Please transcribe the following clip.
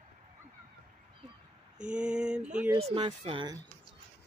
And here's my son.